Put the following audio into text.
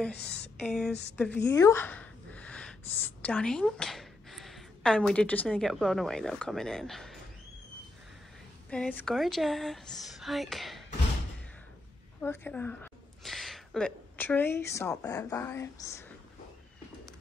This is the view. Stunning. And we did just nearly get blown away though coming in. But it's gorgeous. Like, look at that. Literally Saltburn vibes.